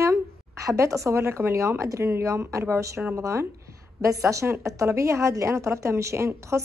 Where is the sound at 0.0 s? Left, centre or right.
Centre.